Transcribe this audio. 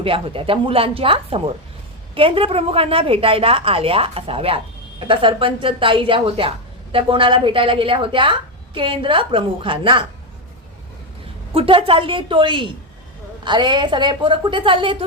उभ्या होत्या त्या मुलांच्या समोर. केंद्र प्रमुखांना भेटायला आल्या असाव्यात. आता सरपंच ताई ज्या होत्या त्या कोणाला भेटायला गेल्या होत्या? केंद्र प्रमुखांना. कुठं चालली टोळी? अरे सगळे पोरं कुठे चालले?